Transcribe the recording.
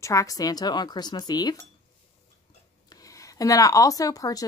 Track Santa on Christmas Eve. And then I also purchased